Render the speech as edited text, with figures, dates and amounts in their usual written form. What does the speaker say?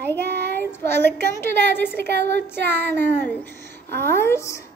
Hi guys, welcome to Rajashree Channel. आज.